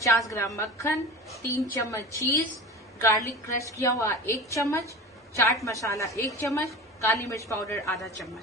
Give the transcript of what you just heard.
50 ग्राम मक्खन, 3 चम्मच चीज, गार्लिक क्रश किया हुआ 1 चम्मच, चाट मसाला 1 चम्मच, काली मिर्च पाउडर आधा चम्मच।